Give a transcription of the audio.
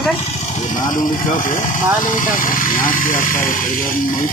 ये महाडोंगरी चौक है। महाडोंगरी चौक है। यहाँ से आपका करीबन।